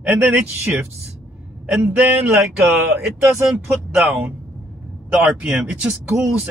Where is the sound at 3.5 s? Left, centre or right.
Centre.